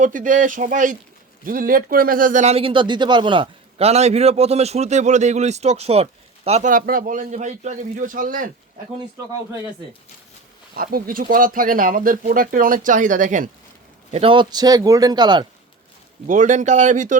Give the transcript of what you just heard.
পরবর্তীতে সবাই যদি লেট করে মেসেজ দেন, আমি কিন্তু আর দিতে পারবো না, কারণ আমি ভিডিও প্রথমে শুরুতেই বলে দিই এগুলো স্টক শর্ট। তারপর আপনারা বলেন যে ভাই একটু আগে ভিডিও ছাড়লেন, এখন স্টক আউট হয়ে গেছে। আপু কিছু করার থাকে না, আমাদের প্রোডাক্টের অনেক চাহিদা। দেখেন এটা হচ্ছে golden colour, golden কালারের ভিতর।